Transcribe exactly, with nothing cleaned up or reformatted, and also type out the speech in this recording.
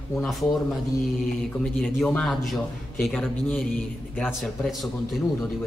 Una forma di, come dire, di omaggio che i carabinieri, grazie al prezzo contenuto di